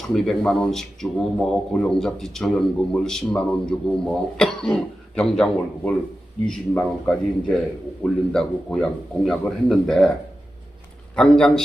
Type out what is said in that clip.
1,200만 원씩 주고 뭐 고령자 기초연금을 10만 원 주고 뭐 병장 월급을 20만 원까지 이제 올린다고 공약을 했는데 당장.